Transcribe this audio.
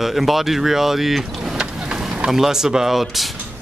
Embodied reality. I'm less about